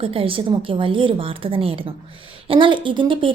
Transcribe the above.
കഴിച്ചതുമൊക്കെ വലിയൊരു വാർത്ത തന്നെയായിരുന്നു. എന്നാൽ ഇതിന്റെ പേരിൽ